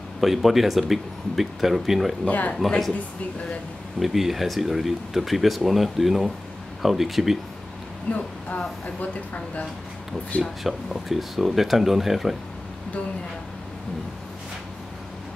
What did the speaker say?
But your body has a big, big terrapin, right? Not Yeah, like has this big already. Maybe it has it already. The previous owner, do you know how they keep it? No, I bought it from the shop. Okay, Shop. Okay, so that time don't have, right? Don't have.